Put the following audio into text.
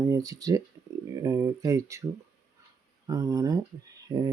വിചാരിച്ചിട്ട് കഴിച്ചു. അങ്ങനെ.